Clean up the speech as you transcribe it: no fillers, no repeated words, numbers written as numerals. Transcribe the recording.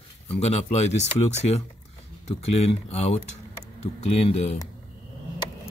I'm gonna apply this flux here to clean the.